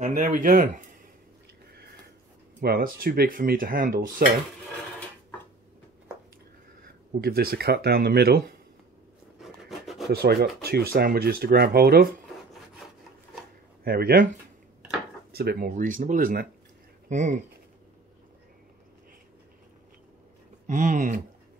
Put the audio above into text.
And there we go. Well, that's too big for me to handle, so we'll give this a cut down the middle, just so I got two sandwiches to grab hold of. There we go. It's a bit more reasonable, isn't it?